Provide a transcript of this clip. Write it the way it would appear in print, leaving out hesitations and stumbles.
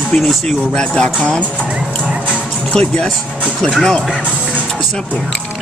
beanieseagullrat.com. Click yes or click no. It's simple.